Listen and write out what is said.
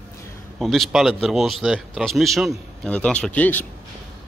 On this pallet there was the transmission and the transfer case.